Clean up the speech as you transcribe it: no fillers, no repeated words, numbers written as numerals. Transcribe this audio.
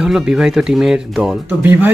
হলো বিবাহিত টিমের দল। তো বিবাহিত।